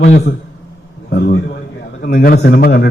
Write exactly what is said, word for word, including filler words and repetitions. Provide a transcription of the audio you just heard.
ജോസ്. അതൊക്കെ നിങ്ങളുടെ സിനിമ കണ്ടിട്ട്.